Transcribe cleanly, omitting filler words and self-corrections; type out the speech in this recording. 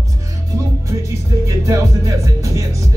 Blue Ridge, stay 1,000 as a 10.